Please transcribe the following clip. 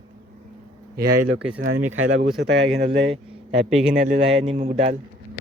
हे आहे लोकेशन आणि मी खायला बघू शकता काय घेऊन आलेलं आहे. हॅपी घेऊन आलेलं आहे आणि मूग डाल.